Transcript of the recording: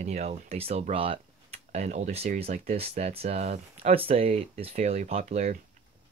And, you know, they still brought an older series like this that's, I would say, is fairly popular.